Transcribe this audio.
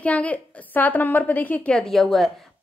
आगे 7 नंबर पे देखिए क्या दिया हुआ है।